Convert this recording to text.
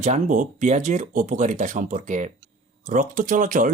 জানব পেঁয়াজের উপকারিতা সম্পর্কে। রক্ত চলাচল।